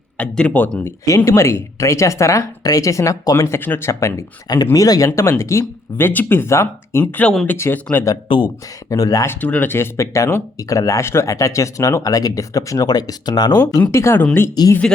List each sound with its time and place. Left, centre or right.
0.2 s speech: centre
1.0 s speech: left
4.4 s speech: left
7.0 s speech: centre
8.3 s speech: left
8.9 s speech: left
9.2 s speech: left
13.9 s speech: left
14.6 s speech: left